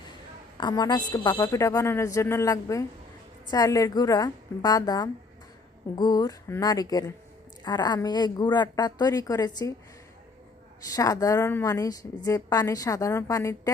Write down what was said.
আমার আজকে ভাপা পিঠা বানানোর জন্য লাগবে চালের গুঁড়া, বাদাম, গুড়, নারিকেল। আর আমি এই গুঁড়াটা তৈরি করেছি সাধারণ মানে যে পানি, সাধারণ পানিটা।